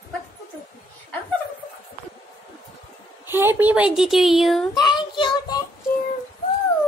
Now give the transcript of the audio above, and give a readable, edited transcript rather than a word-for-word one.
Happy birthday to you. Thank you, thank you.